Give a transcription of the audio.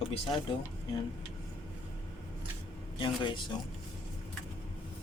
Kabisado. Yan. Yan guys, oh.